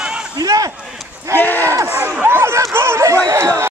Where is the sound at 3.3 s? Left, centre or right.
Right.